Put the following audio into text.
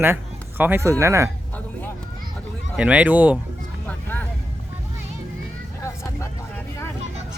นะเขาให้ฝึกนั่นน่ะ เอาตรงนี้เอาตรงนี้ เห็นไหมดู สันหมัดมา สันหมัดต่อยตรงนี้ได้